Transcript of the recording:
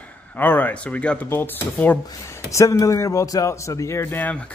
All right, so we got the bolts, the 4 7mm bolts out, so the air dam